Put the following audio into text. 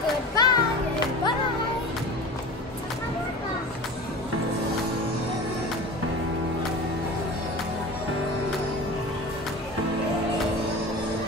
Goodbye. Goodbye.